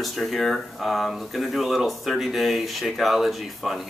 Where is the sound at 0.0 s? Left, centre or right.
Centre.